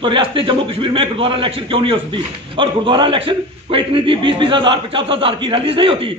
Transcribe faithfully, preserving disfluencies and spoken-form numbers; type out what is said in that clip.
तो रियासत जम्मू कश्मीर में गुरुद्वारा इलेक्शन क्यों नहीं हो सकती? और गुरुद्वारा इलेक्शन कोई इतनी बीस बीस हजार पचास हजार की रैलीज नहीं होती।